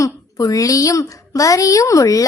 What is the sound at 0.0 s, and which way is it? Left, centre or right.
A woman's voice, left.